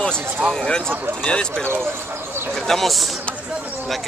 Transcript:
Grandes oportunidades, pero concretamos la que